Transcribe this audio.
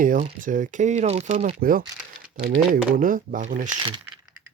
제가 K라고 써놨고요. 그 다음에 요거는 마그네슘.